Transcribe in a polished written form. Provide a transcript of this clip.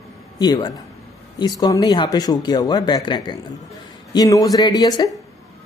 ये वाला, इसको हमने यहाँ पे शो किया हुआ है back rank angle. ये नोज रेडियस है।